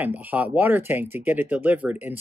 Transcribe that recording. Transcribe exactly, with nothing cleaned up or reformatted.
A hot water tank to get it delivered, and